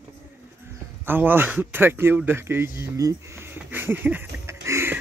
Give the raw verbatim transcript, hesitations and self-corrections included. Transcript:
Awal treknya udah kayak gini.